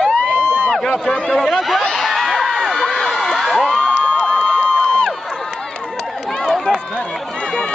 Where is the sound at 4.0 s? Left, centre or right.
Left.